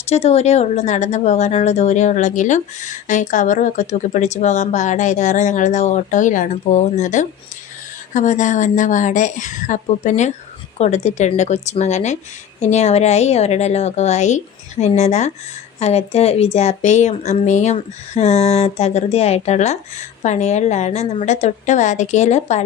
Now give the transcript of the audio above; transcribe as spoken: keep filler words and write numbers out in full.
ദൂരമേ ഉള്ളൂ, നടന്നു പോകാനുള്ള ദൂരമേ ഉള്ളെങ്കിലും ഈ കവറുമൊക്കെ തൂക്കിപ്പിടിച്ച് പോകാൻ പാടായത് കാരണം ഞങ്ങളിതാ ഓട്ടോയിലാണ് പോകുന്നത്. അപ്പോൾ ഇതാ വന്ന പാടെ അപ്പൂപ്പന് കൊടുത്തിട്ടുണ്ട് കൊച്ചുമകനെ. ഇനി അവരായി അവരുടെ ലോകമായി. പിന്നെതാ അകത്ത് വിജാപ്പയും അമ്മയും തകൃതിയായിട്ടുള്ള പണികളിലാണ്. നമ്മുടെ തൊട്ട് വാതിക്കൽ.